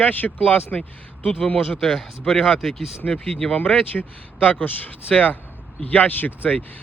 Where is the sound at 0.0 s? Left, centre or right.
Left.